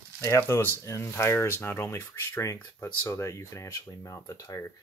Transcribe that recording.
They have those end tires not only for strength, but so that you can actually mount the tire.